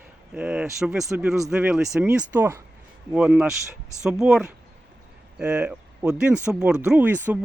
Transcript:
Щоб ви собі роздивилися місто. Вон наш собор. Один собор, другий собор.